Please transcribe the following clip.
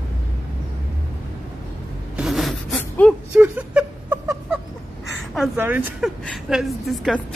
Oh, shoot. I'm sorry. That's disgusting.